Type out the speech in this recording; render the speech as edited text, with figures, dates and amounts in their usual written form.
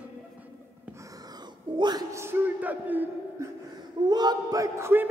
Why should I been robbed by criminals?